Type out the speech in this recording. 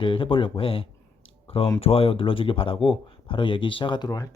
해보려고 해. 그럼 좋아요 눌러주길 바라고 바로 얘기 시작하도록 할게.